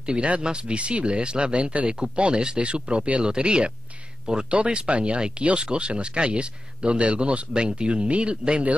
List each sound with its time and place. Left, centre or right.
0.0 s speech: right